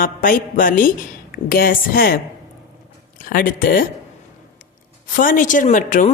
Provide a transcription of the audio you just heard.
Pipe Vaali case high. அடுத்து furniture மற்றும்.